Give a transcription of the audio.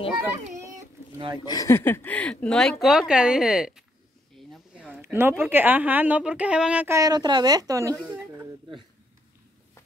No hay coca. No hay coca, dije. No porque, ajá, no porque se van a caer otra vez, Tony.